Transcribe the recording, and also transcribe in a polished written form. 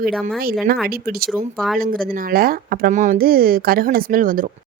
விடாமல், இல்லைன்னா அடி பிடிச்சிரும் பாலுங்கிறதுனால. அப்புறமா வந்து கருகுன ஸ்மெல் வந்துடும்.